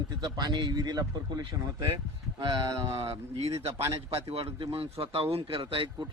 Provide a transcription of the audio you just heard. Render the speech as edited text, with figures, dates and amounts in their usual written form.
तिचं पाणी विहिरीला पर्क्युलेशन होतंय, विहिरीचा पाण्याची पातळी वाढते म्हणून स्वतःहून करत आहे. कुठं.